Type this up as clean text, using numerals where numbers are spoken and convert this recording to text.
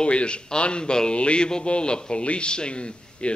Is unbelievable. The policing is